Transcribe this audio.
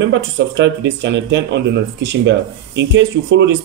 Remember to subscribe to this channel, turn on the notification bell. In case you follow this.